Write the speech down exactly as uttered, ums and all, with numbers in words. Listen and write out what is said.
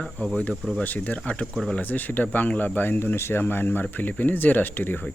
অবৈধ প্রবাসীদের আটক করবা লাগছে, সেটা বাংলা বা ইন্দোনেশিয়া, মায়ানমার, ফিলিপিনি যে রাষ্ট্রেরই হোক।